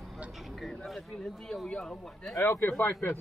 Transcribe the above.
لأن في الهندية وياهم واحدة. اي okay, 5 pesos.